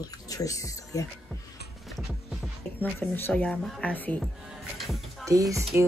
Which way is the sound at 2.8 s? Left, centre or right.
Left.